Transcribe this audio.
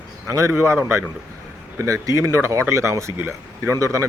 അങ്ങനെ ഒരു വിവാദം ഉണ്ടായിട്ടുണ്ട്. പിന്നെ ടീമിന്റെ കൂടെ ഹോട്ടലിൽ താമസിക്കില്ല. തിരുവനന്തപുരത്താണ്.